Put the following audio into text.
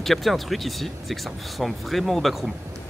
Capté un truc ici, c'est que ça ressemble vraiment au backroom.